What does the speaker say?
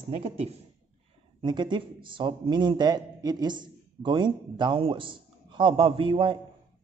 Negative. Negative, so meaning that it is going downwards. How about Vy?